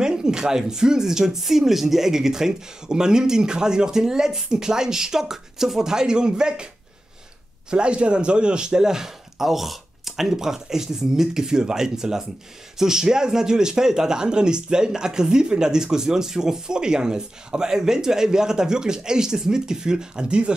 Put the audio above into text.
Greifen, fühlen sie sich schon ziemlich in die Ecke gedrängt und man nimmt ihnen quasi noch den letzten kleinen Stock zur Verteidigung weg. Vielleicht wäre es an solcher Stelle auch angebracht, echtes Mitgefühl walten zu lassen. So schwer es natürlich fällt, da der andere nicht selten aggressiv in der Diskussionsführung vorgegangen ist, aber eventuell wäre da wirklich echtes Mitgefühl an dieser